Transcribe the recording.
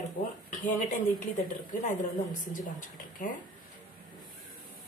இருக்கும். என்கிட்ட இந்த இட்லி தட்டு இருக்குது. நான் இதில் வந்து உங்களுக்கு செஞ்சு காமிச்சிக்கிட்டு இருக்கேன்.